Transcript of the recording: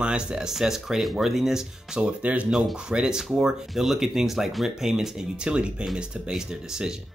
To assess credit worthiness. So if there's no credit score, they'll look at things like rent payments and utility payments to base their decision.